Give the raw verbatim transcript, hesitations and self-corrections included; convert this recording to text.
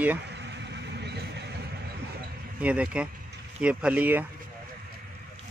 ये ये देखें, ये फली है।